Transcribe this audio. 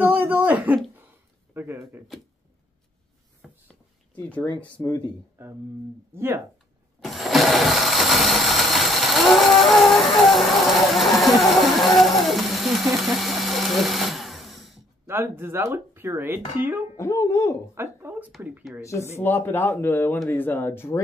The lid. Okay. Do you drink smoothie? Yeah. Does that look pureed to you? I don't know. That looks pretty pureed to me. Just slop it out into one of these drinks.